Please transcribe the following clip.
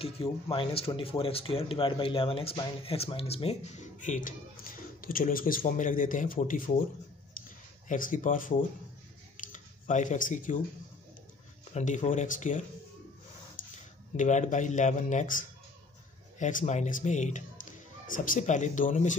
की cube minus 24x square divide by 11x x minus में 8। तो चलो इसको इस फॉर्म में रख देते हैं। 44 x की पावर 4 5x की cube 24x square divide by 11x x minus में 8। सबसे पहले दोनों में से।